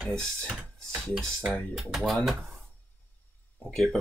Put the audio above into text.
SCSI 1. Okay,